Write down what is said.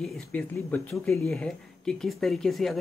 ये स्पेशली बच्चों के लिए है कि किस तरीके से अगर।